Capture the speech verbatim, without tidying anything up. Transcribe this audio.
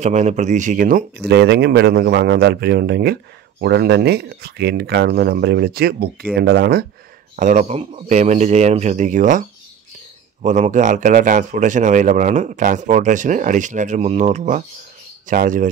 ഇഷ്ടമായെന്ന് പ്രതീക്ഷിക്കുന്നു. ഇതിലേതെങ്കിലും ബേഡ് നിങ്ങൾക്ക് വാങ്ങാൻ താല്പര്യമുണ്ടെങ്കിൽ ഉടൻ തന്നെ സ്ക്രീനിൽ കാണുന്ന നമ്പറിൽ വിളിച്ച് ബുക്ക് ചെയ്യേണ്ടതാണ്. അതോടൊപ്പം പേയ്മെൻറ്റ് ചെയ്യാനും ശ്രദ്ധിക്കുക. അപ്പോൾ നമുക്ക് ആൾക്കാരുടെ ട്രാൻസ്പോർട്ടേഷൻ അവൈലബിൾ ആണ്. ട്രാൻസ്പോർട്ടേഷന് അഡീഷണൽ ആയിട്ട് മുന്നൂറ് രൂപ ചാർജ് വരും.